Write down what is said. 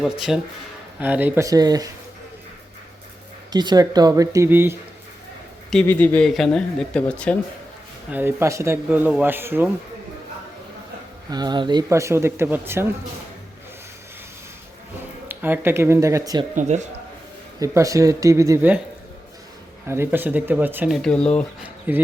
পাচ্ছেন। আর এই পাশে কিছু একটা হবে, টিভি টিভি দিবে এখানে দেখতে পাচ্ছেন। আর এই পাশে থাকবে হলো ওয়াশরুম। আর এই পাশেও দেখতে পাচ্ছেন আরেকটা কেবিন দেখাচ্ছি আপনাদের। এই পাশে টিভি দিবে। আর এই পাশে দেখতে পাচ্ছেন এটি হলো।